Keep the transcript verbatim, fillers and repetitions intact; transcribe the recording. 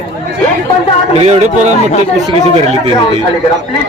एक पंच आत एवढे पोरां मोठे कुस्ती कशी धरली त्यांनी? खाली करा प्लीज.